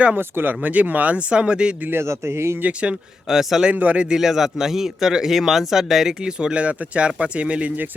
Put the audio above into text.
Intramuscular म्हणजे मांसामध्ये दिल्या जातं. हे इंजेक्शन सलाईनद्वारे दिल्या जात नाही, तर हे मांसात डायरेक्टली सोडल्या जातं. 4-5 ml injection.